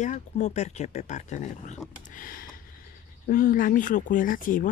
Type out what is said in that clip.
Cum o percepe partenerul. La mijlocul relației.